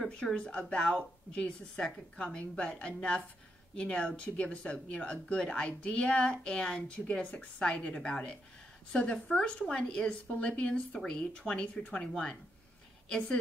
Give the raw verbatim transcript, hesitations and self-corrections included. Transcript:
Scriptures about Jesus' second coming, but enough, you know, to give us a, you know, a good idea and to get us excited about it. So the first one is Philippians three, twenty through twenty-one. It says,